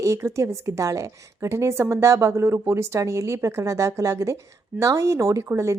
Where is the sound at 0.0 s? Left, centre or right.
Right.